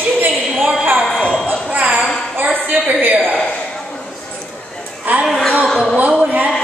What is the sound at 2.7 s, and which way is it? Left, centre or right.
Speech, right.